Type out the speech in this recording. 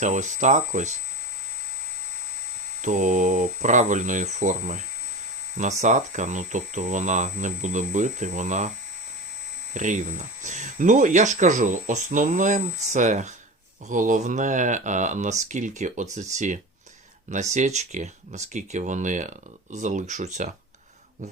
Ось так ось, то правильної форми насадка, ну, тобто вона не буде бити, вона рівна. Ну, я ж кажу, основне це головне, наскільки оце ці насічки, наскільки вони залишаться.